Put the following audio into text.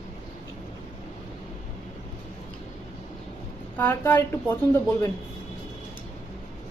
কার কার একটু পছন্দ বলবেন।